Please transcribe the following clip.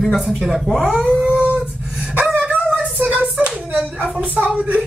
Something like, what? And I'm like, I like to say guys, I'm from Saudi.